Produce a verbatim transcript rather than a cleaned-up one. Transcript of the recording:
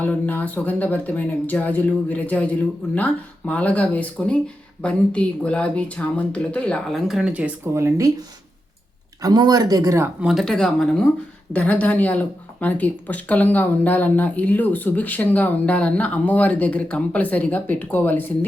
ఉన్న సుగంధభరితమైన జాజులు, విరజాజులు ఉన్న మాలగా వేసుకొని బంతి, గులాబీ, చామంతులతో ఇలా అలంకరణ చేసుకోవాలండి. అమ్మవారి దగ్గర మొదటగా మనము ధనధాన్యాలు మనకి పుష్కలంగా ఉండాలన్నా, ఇల్లు సుభిక్షంగా ఉండాలన్నా అమ్మవారి దగ్గర కంపల్సరిగా పెట్టుకోవాల్సింది.